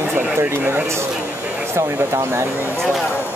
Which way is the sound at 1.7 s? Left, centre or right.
Right.